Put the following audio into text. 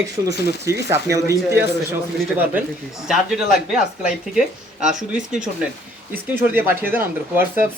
সুন্দর সুন্দর three piece আপনি আমাদের ইমতিয়াজ ফ্যাশন হাউস থেকে নিতে পারবেন। যার যেটা লাগবে আজকে লাইভ থেকে শুধু স্ক্রিনশট নেন, স্ক্রিনশট দিয়ে পাঠিয়ে দেন আমাদের হোয়াটসঅ্যাপ।